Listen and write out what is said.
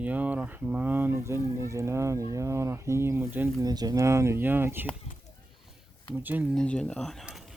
Ya Rahman Celle Celaluhu, Ya Rahim Celle Celaluhu, Ya Kerim Celle Celaluhu.